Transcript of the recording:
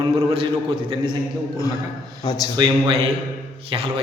बरोबर जे लोक होते त्यांनी सांगितलं उकरू नका. स्वयंभू आहे हे हलवा.